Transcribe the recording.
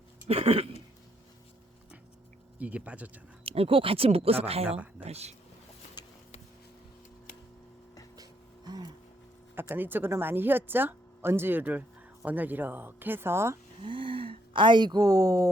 이게 빠졌잖아. 아니, 그거 같이 묶어서 가요. 나봐, 나봐, 나봐. 다시. 약간 이쪽으로 많이 휘었죠? 언주유를 오늘 이렇게 해서 아이고.